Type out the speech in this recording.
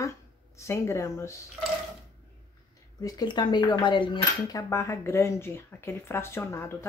100 gramas. Por isso que ele tá meio amarelinho assim, que é a barra grande, aquele fracionado, tá,